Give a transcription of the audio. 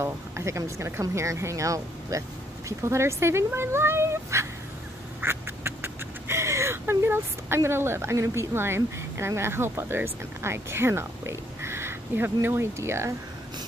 I think I'm just gonna come here and hang out with the people that are saving my life. I'm gonna live. I'm gonna beat Lyme and I'm gonna help others, and I cannot wait. You have no idea.